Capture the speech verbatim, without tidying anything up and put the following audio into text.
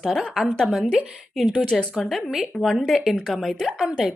అంతమంది ఇంటూ చేసుకుంటే మీ one day income అయితే అంత.